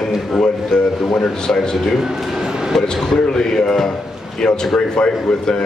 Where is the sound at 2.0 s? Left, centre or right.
Right.